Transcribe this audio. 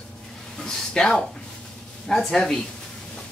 Stout. That's heavy.